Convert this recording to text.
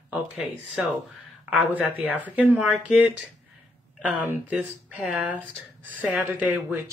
Okay, so I was at the African market this past Saturday, which